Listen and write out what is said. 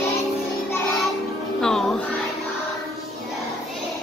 Oh.